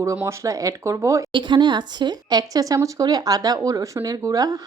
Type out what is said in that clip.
গুঁড়ো মশলা অ্যাড করব। এখানে আছে 1 চা চামচ করে আদা ও রসুনের গুঁড়া,